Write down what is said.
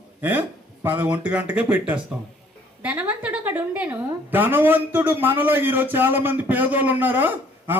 1 గంటకే పెట్టేస్తాం. ధనవంతుడొకడుండెను. ధనవంతుడు మనలో ఈరోజు చాలా మంది పేదోళ్ళు ఉన్నారా?